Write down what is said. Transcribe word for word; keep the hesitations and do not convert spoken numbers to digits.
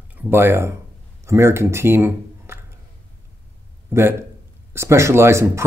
by an American team that specialized in